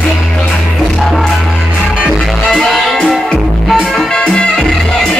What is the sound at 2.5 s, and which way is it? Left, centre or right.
Music, centre.